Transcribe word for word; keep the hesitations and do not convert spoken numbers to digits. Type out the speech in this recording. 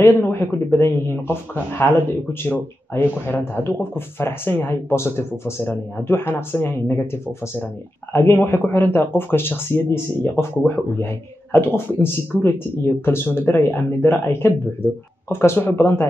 Ereyaduna waxay ku dhib badan yihiin qofka xaaladda uu ku jiro ayay ku xiran tahay. Hadduu qofku faraxsan yahay, positive u fasiranaya. Hadduu xanaaqsan yahay, negative u fasiranaya. Again, waxay ku xiran tahay qofka shakhsiyadiisa iyo qofka waxa uu yahay. Hadduu qofka insecurity iyo kalsooni dara iyo amni dara ay ka buuxdo, qofkaas waxay u badan tahay.